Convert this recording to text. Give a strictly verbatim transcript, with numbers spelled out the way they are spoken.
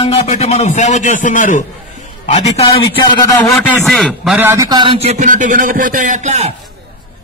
పెట్టి మనకు సేవ చేస్తున్నారు. అధికారం ఇచ్చారు కదా ఓటేసి, మరి అధికారం చెప్పినట్టు వినకపోతే ఎట్లా?